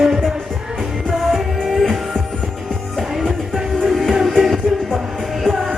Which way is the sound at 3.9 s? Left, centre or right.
Centre.